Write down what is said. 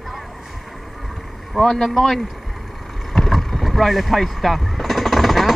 We're on the Mind roller coaster now.